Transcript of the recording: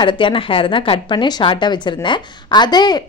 அடர்த்தியான ஹேர் தான் கட் பண்ணி ஷார்ட்டாக வச்சுருந்தேன். அதை